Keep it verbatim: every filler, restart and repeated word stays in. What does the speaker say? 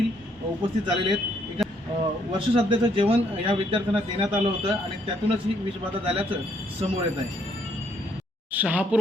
उपस्थित झालेले आहेत. एका अ, वर्षश्राद्धाचं जेवण या विद्यार्थ्यांना देण्यात आलं होतं आणि त्यातूनच ही विषबाधा झाल्याचं समोर येत आहे. शहापूर.